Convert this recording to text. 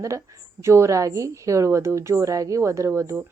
ಅಂದ್ರೆ ಜೋರಾಗಿ ಹೇಳುವುದು, ಜೋರಾಗಿ ಒದರುವುದು.